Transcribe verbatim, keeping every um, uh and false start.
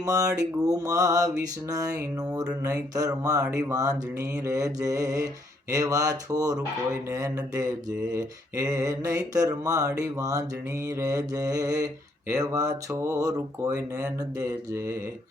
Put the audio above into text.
માડી ગુમાવીશ નહીં નૂર, નહીતર માડી વાંજણી રેજે, એવા છોરું કોઈને ન દેજે. એ નહીતર માડી વાંજણી રેજે, એવા છોરું કોઈને ન દેજે.